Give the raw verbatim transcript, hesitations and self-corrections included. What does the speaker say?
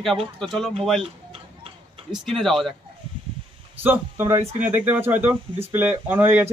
শেখাবো। তো চলো মোবাইল স্ক্রিনে যাওয়া যাক। সো তোমরা স্ক্রিনে দেখতে পাচ্ছ হয়তো ডিসপ্লে অন হয়ে গেছে।